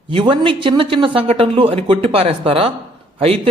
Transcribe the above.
ఇవన్నీ చిన్న చిన్న సంఘటనలు అని కొట్టిపారేస్తారా? అయితే.